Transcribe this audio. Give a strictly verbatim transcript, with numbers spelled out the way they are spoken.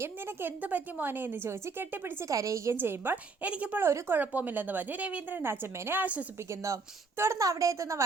നിനക്ക് എന്ത് പറ്റി മോനെ എന്ന് ചോദിച്ച് കെട്ടിപ്പിടിച്ച് കരയുകയും ചെയ്യുമ്പോൾ എനിക്കിപ്പോൾ ഒരു കുഴപ്പവുമില്ലെന്ന് പറഞ്ഞ് രവീന്ദ്രൻ അച്ചമ്മേനെ ആശ്വസിപ്പിക്കുന്നു. തുടർന്ന് അവിടെ എത്തുന്ന.